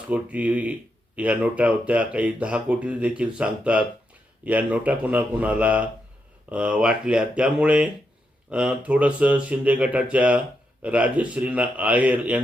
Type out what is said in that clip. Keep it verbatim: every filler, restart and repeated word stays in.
कोटी या नोटा होत्या, काही दहा कोटी देखील सांगतात. या नोटा कुणाकुणाला वाटल्या, त्यामुळे थोडंसं शिंदे गटाच्या राजश्री आहेर.